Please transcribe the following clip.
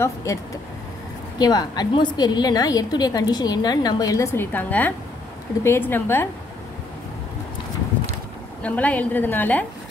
Of earth. ஓகேவா? Atmosphere இல்லைன்னா எர்த்துடைய condition என்னன்னு நம்ம எழுத சொல்லியிருக்காங்க. இது பேஜ் நம்பர் நம்மளாம் எழுதுறதுனால.